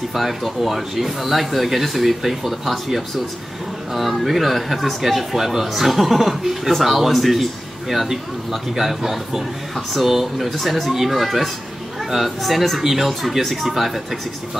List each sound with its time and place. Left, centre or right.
0.1 s speech: centre